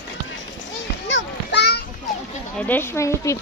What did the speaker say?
There's many people.